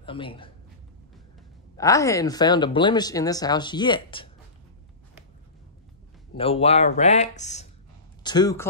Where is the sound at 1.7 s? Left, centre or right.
Centre.